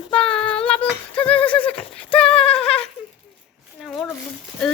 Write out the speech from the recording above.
Bala bu. Ta ta ta ta ta. Nə orada bu?